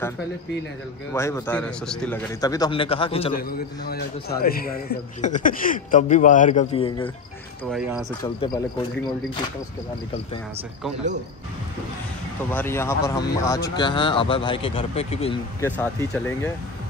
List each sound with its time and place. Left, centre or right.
1.1 s a man's voice: centre
3.4 s speech: left
8.2 s a man's voice: centre
12.4 s a man's voice: centre
15.6 s a man's voice: centre